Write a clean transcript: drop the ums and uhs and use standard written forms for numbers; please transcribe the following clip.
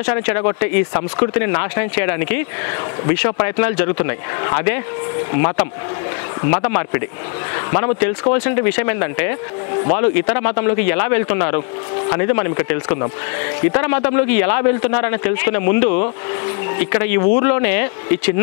చెడగొట్టే ఈ సంస్కృతిని నాశనం చేయడానికి విశ్వ ప్రయత్నాలు జరుగుతున్నాయి. అదే మత మార్పిడి. మనము తెలుసుకోవాల్సిన విషయం ఏంటంటే వాళ్ళు ఇతర మతంలోకి ఎలా వెళ్తున్నారు అనేది మనం ఇక్కడ తెలుసుకుందాం. ఇతర మతంలోకి ఎలా వెళ్తున్నారు అని తెలుసుకునే ముందు ఇక్కడ ఈ ఊర్లోనే ఈ చిన్న